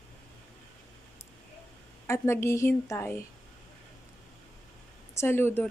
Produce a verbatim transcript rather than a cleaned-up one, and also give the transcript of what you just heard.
At naghihintay. Saludo.